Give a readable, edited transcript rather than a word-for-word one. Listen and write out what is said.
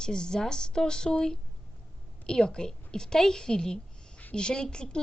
Zastosuj i OK. I w tej chwili, jeżeli klikniecie